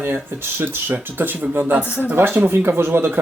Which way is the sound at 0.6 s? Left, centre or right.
Right.